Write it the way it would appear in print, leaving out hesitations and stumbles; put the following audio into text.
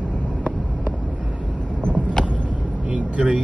Increíble.